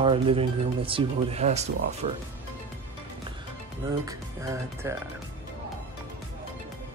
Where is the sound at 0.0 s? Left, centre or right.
Centre.